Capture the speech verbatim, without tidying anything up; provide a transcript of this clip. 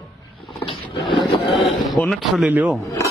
उनसठ सौ ले लियो।